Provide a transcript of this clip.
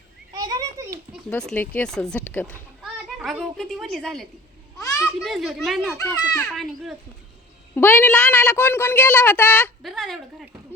बसले केस झटकत. अगं, किती वली झाले ती. कसली भिजली होती माझ्या ना, पाणी गळत होत. बहिणीला आणायला कोण कोण गेला होता? बरं झालं एवढं घरात.